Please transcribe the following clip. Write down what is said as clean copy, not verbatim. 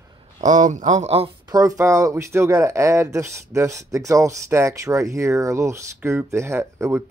I'll profile it. We still got to add this exhaust stacks right here, a little scoop that we